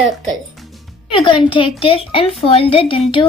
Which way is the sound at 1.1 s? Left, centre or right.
Centre.